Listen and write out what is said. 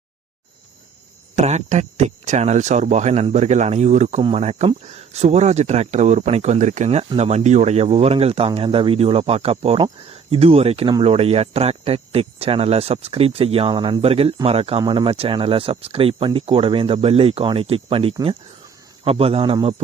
Tractor tech channel சார்பாக நண்பர்கள் அனைவருக்கும் வணக்கம். சுவராஜ் டிராக்டர் விற்பனைக்கு வந்திருக்குங்க. இந்த வண்டியோடைய விவரங்கள் தாங்க இந்த வீடியோவில் பார்க்க போகிறோம். இதுவரைக்கும் நம்மளுடைய டிராக்டர் டெக் சேனலை சப்ஸ்கிரைப் செய்யாத நண்பர்கள் மறக்காமல் நம்ம சேனலை சப்ஸ்கிரைப் பண்ணி கூடவே இந்த பெல் ஐக்கானை கிளிக் பண்ணிக்கங்க. அப்போ தான் நம்ம